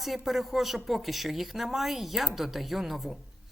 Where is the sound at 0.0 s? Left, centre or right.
Centre.